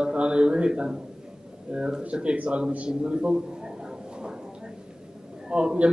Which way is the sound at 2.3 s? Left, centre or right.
Right.